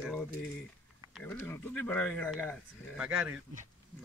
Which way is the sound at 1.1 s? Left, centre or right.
Centre.